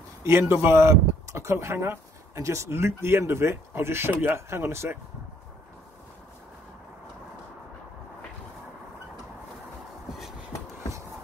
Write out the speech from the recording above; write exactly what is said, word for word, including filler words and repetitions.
The end of a, a coat hanger and just loop the end of it. I'll just show you. Hang on a sec.